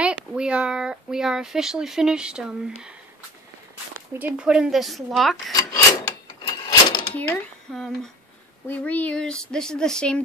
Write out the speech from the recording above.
Alright, we are officially finished. We did put in this lock here. We reused, this is the same